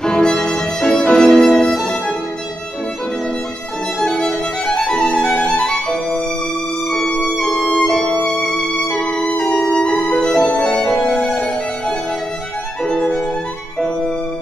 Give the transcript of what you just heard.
(no speech)